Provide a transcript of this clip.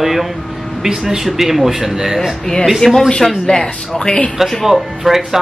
Yung business should be emotionless. Yes, Business is emotionless, okay? Kasi po, for example,